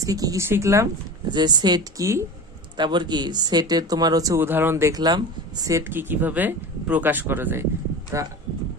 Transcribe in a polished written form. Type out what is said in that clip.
কি কি শিখলাম? যে সেট কি, তারপর কি সেটের তোমার হচ্ছে উদাহরণ দেখলাম, সেট কি কিভাবে প্রকাশ করা যায়। তা।